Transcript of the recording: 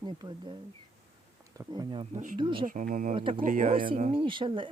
Не подержу. Так понятно, що, Ну, дуже да, що воно влияє Отаку осінь на. мені ще.